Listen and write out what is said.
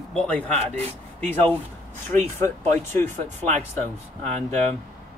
What they've had is these old 3 foot by 2 foot flagstones, and